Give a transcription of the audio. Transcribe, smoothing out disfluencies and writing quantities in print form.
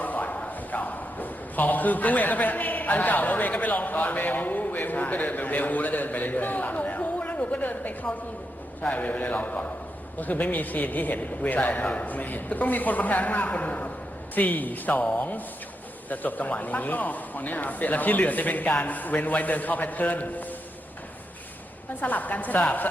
ก่อนครับอันเก่า ของคือกูเวก็ไปอันเก่าแล้วเวก็ไปลอง ตอนเวฮูเวฮูก็เดินไป เวฮูแล้วเดินไปเรื่อย หนูพูดแล้วหนูก็เดินไปเข้าที่ ใช่เวไม่ได้ร้องก่อน ก็คือไม่มีซีนที่เห็นเว ใช่ครับ ไม่เห็น ก็ต้องมีคนมาแทนข้างหน้าคนหนึงครับ 4 2จะจบจังหวะนี้ ของนี้ครับ และที่เหลือจะเป็นการเว้นไว้เดินเข้า pattern มันสลับกันใช่ไหม สลับ.